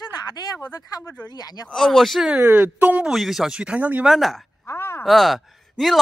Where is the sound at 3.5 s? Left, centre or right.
Centre.